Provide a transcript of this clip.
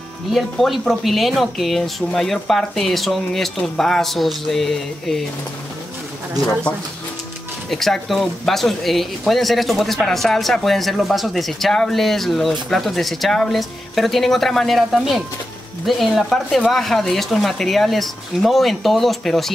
Y el polipropileno, que en su mayor parte son estos vasos Para salsa. Exacto, vasos, pueden ser estos botes para salsa, pueden ser los vasos desechables, los platos desechables, pero tienen otra manera también. En la parte baja de estos materiales, no en todos, pero sí.